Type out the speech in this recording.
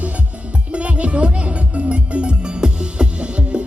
แม่เฮ็ดดูเด้ จังเลย